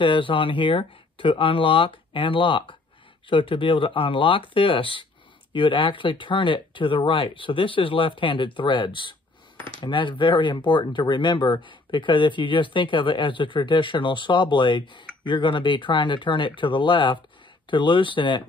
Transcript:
Says on here to unlock and lock. So to be able to unlock this, you would actually turn it to the right. So this is left-handed threads. And that's very important to remember, because if you just think of it as a traditional saw blade, you're going to be trying to turn it to the left to loosen it.